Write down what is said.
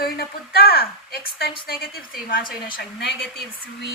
Na pud ta. X times negative 3, ma-answer na siya negative 3.